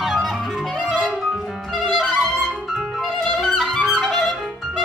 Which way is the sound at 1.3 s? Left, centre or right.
Centre.